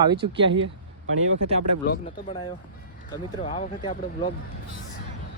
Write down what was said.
આવી ચૂક્યા છીએ, પણ એ વખતે આપણે બ્લોગ નહોતો બનાવ્યો. તો મિત્રો, આ વખતે આપણો બ્લોગ.